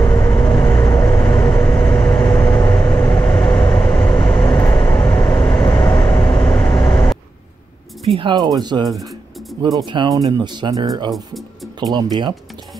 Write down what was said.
Pijao is a little town in the center of Colombia.